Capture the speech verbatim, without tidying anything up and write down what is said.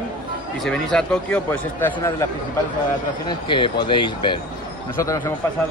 Y si venís a Tokio, pues esta es una de las principales atracciones que podéis ver. Nosotros nos hemos pasado.